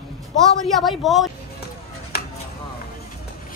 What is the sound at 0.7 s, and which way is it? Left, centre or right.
Speech, centre.